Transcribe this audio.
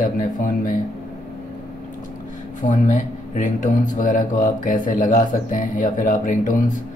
अपने फ़ोन में रिंगटोन्स वगैरह को आप कैसे लगा सकते हैं, या फिर आप रिंगटोन्स।